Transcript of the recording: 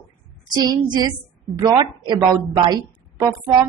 Changes brought about by performing.